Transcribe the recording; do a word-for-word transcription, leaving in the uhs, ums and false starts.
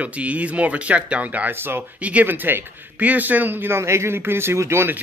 He's more of a check down guy, so he give and take. Peterson, you know, Adrian Lee Peterson, he was doing the